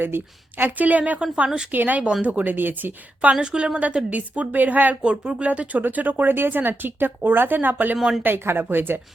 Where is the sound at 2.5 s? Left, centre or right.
Right.